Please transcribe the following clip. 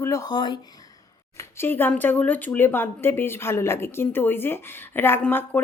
হয় সেই গামছাগুলো চুলে বাঁধতে বেশ ভালো লাগে, কিন্তু ওই যে রাগমাগ করে।